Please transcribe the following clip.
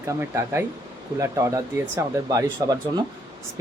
ইনকামের টাকায় কুলারটা অর্ডার দিয়েছে আমাদের বাড়ির সবার জন্য।